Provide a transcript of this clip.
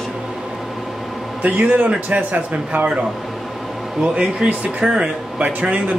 The unit under test has been powered on. We will increase the current by turning the